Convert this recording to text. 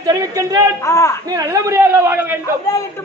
தெரிவிக்கின்றேன். நீ நல்ல முறையாக வாழ வேண்டும்.